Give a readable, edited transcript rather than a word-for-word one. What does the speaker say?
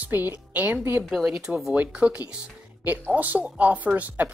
Speed and the ability to avoid cookies. It also offers a